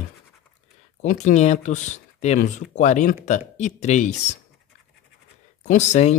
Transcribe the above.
Com 500 temos o 43. Com 100